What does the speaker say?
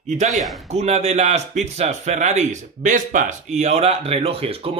Italia, cuna de las pizzas, Ferraris, Vespas y ahora relojes como